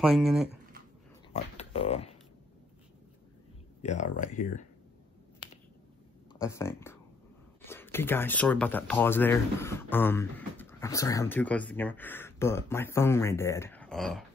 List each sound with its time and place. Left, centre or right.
0.0 s speech: centre
1.3 s speech: centre
3.8 s speech: centre
6.4 s speech: centre